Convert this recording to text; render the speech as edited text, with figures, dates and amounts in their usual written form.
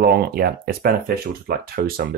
Long, yeah, it's beneficial to like tow some.